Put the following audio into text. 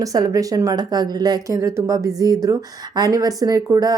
Celebration ಮಾಡೋಕ್ಕಾಗಲಿಲ್ಲ, ಯಾಕೆಂದರೆ ತುಂಬ ಬ್ಯುಸಿ ಇದ್ದರು. ಆ್ಯನಿವರ್ಸರಿ ಕೂಡ.